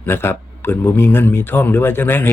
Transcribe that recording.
นะครับ เพิ่นบ่มีเงินมีทองหรือว่าจั่งใดให้